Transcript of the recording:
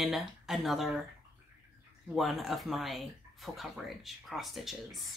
In another one of my full coverage cross stitches.